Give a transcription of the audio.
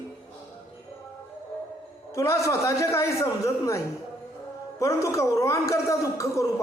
तुला स्वतःचे काही समजत नाही, परंतु कौरवांकरता दुःख करू.